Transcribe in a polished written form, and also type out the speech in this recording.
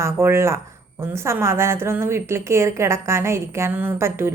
കൊള്ളാം. ഒന്ന് സമാധാനത്തിനൊന്ന് വീട്ടിൽ കയറി കിടക്കാനോ ഇരിക്കാനൊന്നും പറ്റൂല.